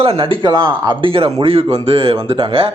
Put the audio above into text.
நடிக்கலாம் அப்படிங்கிற முடிவுக்கு வந்துட்டாங்க.